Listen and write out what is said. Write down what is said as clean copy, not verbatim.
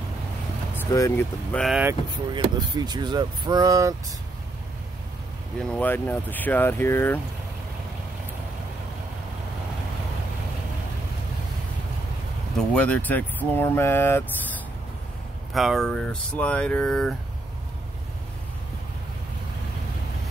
Let's go ahead and get the back before we get the features up front. Again, widen out the shot here. The WeatherTech floor mats, power rear slider.